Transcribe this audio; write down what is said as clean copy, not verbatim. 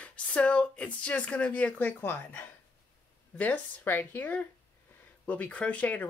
So it's just gonna be a quick one. This right here will be crocheted.